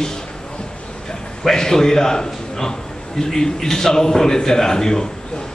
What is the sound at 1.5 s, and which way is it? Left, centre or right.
A man's voice, centre.